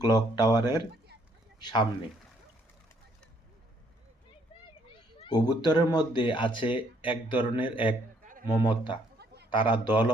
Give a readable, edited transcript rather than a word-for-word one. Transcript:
Clock টাওয়ারের সামনে। কবুতরের মধ্যে আছে এক ধরনের এক মমতা, তারা দল।